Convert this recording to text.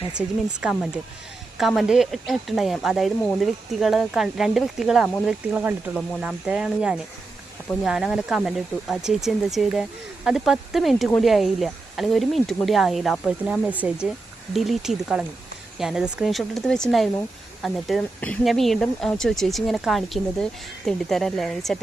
Message means comment ഇട്ടിട്ടുണ്ടായി. അതായത് മൂന്ന് വ്യക്തികൾ, രണ്ട് വ്യക്തികളാണ്, മൂന്ന് വ്യക്തികളെ കണ്ടിട്ടുള്ളൂ, മൂന്നാമത്തെയാണ് ഞാൻ. അപ്പോൾ ഞാനങ്ങനെ കമന്റ് ഇട്ടു. ആ ചേച്ചി എന്താ ചെയ്തത്? അത് 10 മിനിറ്റ് കൂടി ആയില്ല, അല്ലെങ്കിൽ 1 മിനിറ്റും കൂടി ആയില്ല, അപ്പോഴത്തേനും ആ മെസ്സേജ് ഡിലീറ്റ് ചെയ്ത് കളഞ്ഞു. ഞാനത് സ്ക്രീൻഷോട്ട് എടുത്ത് വെച്ചിട്ടുണ്ടായിരുന്നു. എന്നിട്ട് ഞാൻ വീണ്ടും ചോദിച്ചു, ചേച്ചി ഇങ്ങനെ കാണിക്കുന്നത് തെണ്ടിത്തരല്ലേ, അല്ലെങ്കിൽ?